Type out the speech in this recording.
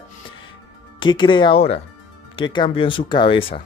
¿Qué cree ahora? ¿Qué cambió en su cabeza?